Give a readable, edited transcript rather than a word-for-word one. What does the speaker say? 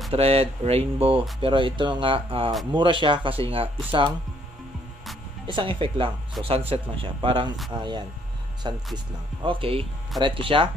Red, rainbow. Pero ito nga, mura siya kasi nga isang effect lang. So sunset lang siya. Parang, yan, sunkist lang. Okay, red ko siya.